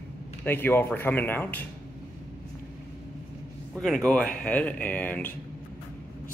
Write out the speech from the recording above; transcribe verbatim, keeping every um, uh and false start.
Thank you all for coming out. We're gonna go ahead and